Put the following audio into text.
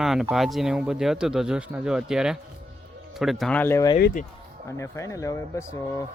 અને ભાજીને એવું બધું હતું. તો જોશના જો અત્યારે થોડીક ધાણા લેવા આવી હતી અને ફાઇનલ હવે બસ.